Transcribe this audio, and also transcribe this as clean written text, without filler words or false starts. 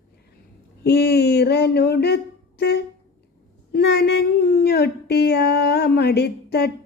ഈറനുടുത്ത് നനഞ്ഞൊട്ടിയ മടിത്തട്ട്.